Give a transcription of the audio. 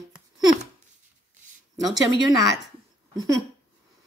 Don't tell me you're not.